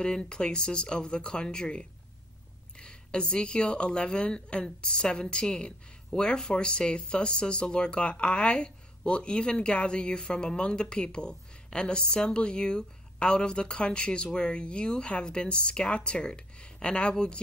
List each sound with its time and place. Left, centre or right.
0.0 s speech: centre